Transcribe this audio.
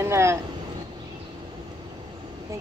And I think.